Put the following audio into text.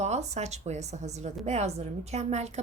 Doğal saç boyası hazırladım. Beyazları mükemmel.